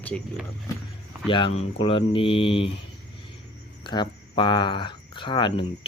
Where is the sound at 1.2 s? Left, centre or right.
Centre.